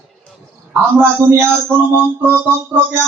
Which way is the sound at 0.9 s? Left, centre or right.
Right.